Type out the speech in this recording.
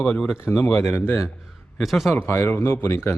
가지고 이렇게 넘어가야 되는데 철사로 바로 넣어 보니까.